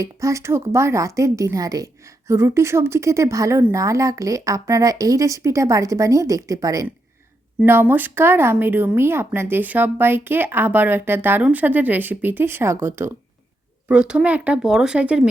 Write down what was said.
Breakfast হোক বা রাতের ডিনারে, রুটি সবজি খেতে ভালো না লাগলে আপনারা এই রেসিপিটা বাড়িতে বানিয়ে দেখতে পারেন। নমস্কার, আমি রুমি, আপনাদের সবাইকে আবারও একটা দারুণ স্বাদের রেসিপিতে স্বাগত। প্রথমে একটা বড় সাইজের